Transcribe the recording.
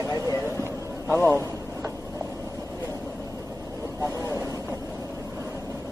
ครับผม